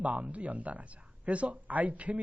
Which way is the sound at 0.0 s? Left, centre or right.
Right.